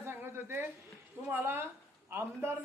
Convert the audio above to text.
सांगत होते तुम्हाला आमदार.